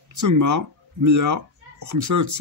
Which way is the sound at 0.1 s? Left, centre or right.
Right.